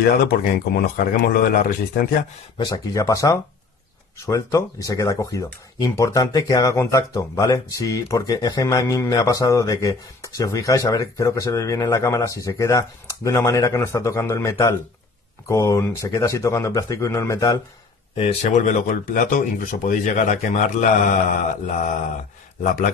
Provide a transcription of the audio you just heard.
Cuidado porque como nos carguemos lo de la resistencia, ves, aquí ya ha pasado, suelto y se queda cogido. Importante que haga contacto, ¿vale? Sí, porque es que a mí me ha pasado de que, si os fijáis, a ver, creo que se ve bien en la cámara, si se queda de una manera que no está tocando el metal, se queda así tocando el plástico y no el metal, se vuelve loco el plato, incluso podéis llegar a quemar la placa.